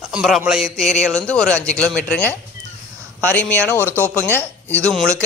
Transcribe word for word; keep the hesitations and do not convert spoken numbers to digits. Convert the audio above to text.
அம்பராம்பாளையத்து ஏரியாவிலேருந்து ஒரு அஞ்சு கிலோமீட்டருங்க. அருமையான ஒரு தோப்புங்க. இது முழுக்க.